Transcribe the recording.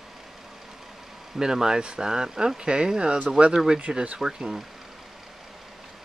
Minimize that. Okay, the weather widget is working.